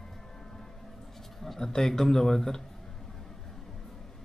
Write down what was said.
आता एकदम जवळ कर.